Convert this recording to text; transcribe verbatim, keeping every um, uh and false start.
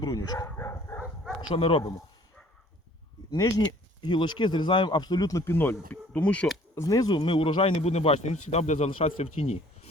Брунючки. Що ми робимо? Нижні гілочки зрізаємо абсолютно під ноль, тому що знизу ми урожай не будемо бачити, він завжди буде залишатися в тіні.